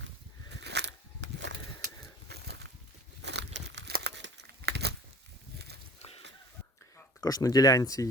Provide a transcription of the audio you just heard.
Також на ділянці